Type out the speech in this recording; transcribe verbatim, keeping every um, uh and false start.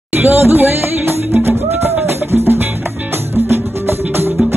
Go the way.